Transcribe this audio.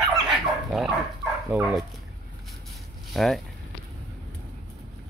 Đấy, nô nghịch. Đấy.